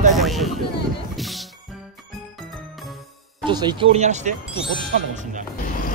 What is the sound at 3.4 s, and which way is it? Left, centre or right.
Speech, centre.